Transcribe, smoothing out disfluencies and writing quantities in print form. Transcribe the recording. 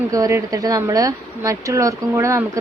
Enquiry എടുത്തിട്ട് നമ്മൾ മറ്റുള്ളവർക്കും കൂടെ നമുക്ക്.